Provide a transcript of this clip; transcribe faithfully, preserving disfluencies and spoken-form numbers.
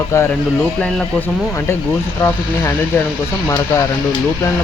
ఒక రెండు లూప్ లైన్ల కోసము, అంటే గూడ్స్ ట్రాఫిక్ని హ్యాండిల్ చేయడం కోసం మరొక రెండు లూప్ లైన్ల.